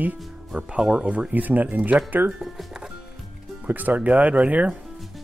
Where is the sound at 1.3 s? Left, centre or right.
Right.